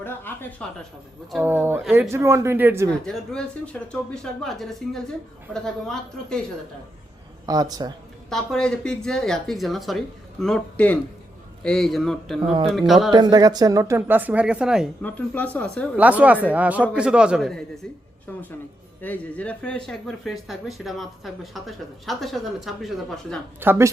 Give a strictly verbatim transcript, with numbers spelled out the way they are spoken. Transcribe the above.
ওটা আট একশো আঠাশ হবে, বুঝছেন? ও, eight G B one twenty eight G B. হ্যাঁ, যেটা ডুয়েল সিম সেটা চব্বিশ রাখবো, আর যেটা সিঙ্গেল সিম ওটা থাকবে মাত্র তেইশ হাজার টাকা। আচ্ছা। তারপরে এই যে পিক্সেল, ইয়া পিক্সেল না, sorry, note ten. এই যে note ten, note ten. Note ten দেখাচ্ছেন, note ten plus কি ভাইয়ের কাছে নাই? নোট টেন প্লাসও আছে। Plus-ও আছে, হ্যাঁ, সবকিছু দেওয়া যাবে। দেখাইতেছি, সমস্যা নেই। এই যে যেটা ফ্রেশ, একবার ফ্রেশ থাকবে, সেটা মাত্র থাকবে সাতাশ হাজার, সাতাশ হাজার না, ছাব্বিশ হাজার পাঁচশো যান। ছাব্বিশ।